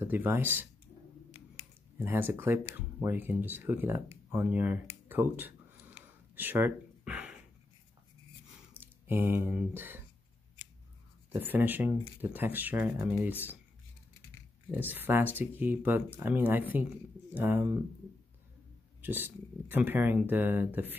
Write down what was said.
The device, it has a clip where you can just hook it up on your coat, shirt, and the finishing, the texture, I mean, it's plasticky, but I mean, I think just comparing the